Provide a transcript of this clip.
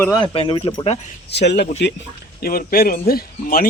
இவர் தான் இப்போ எங்கள் வீட்டில் போட்ட செல்லக்குட்டி. இவர் பேர் வந்து மணி.